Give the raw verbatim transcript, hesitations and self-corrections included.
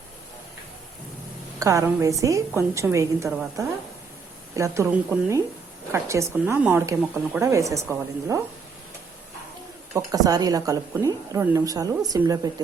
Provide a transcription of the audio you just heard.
కారం వేసి కొంచెం వేగిన తర్వాత ఇలా తురుముకుని కట్ చేసుకున్న మామిడికాయ ముక్కలను కూడా వేసేసుకోవాలి ఇందులో. ఒక్కసారి ఇలా కలుపుకుని రెండు నిమిషాలు సిమ్లో పెట్టి.